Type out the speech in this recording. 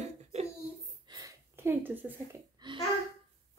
Okay, just a second.